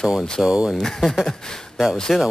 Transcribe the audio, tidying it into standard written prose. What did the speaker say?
So-and-so, and that was it.